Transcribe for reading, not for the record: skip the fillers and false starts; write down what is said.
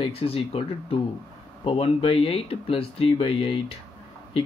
X is equal to 2. இப்போ 1 by 8 plus 3 by 8.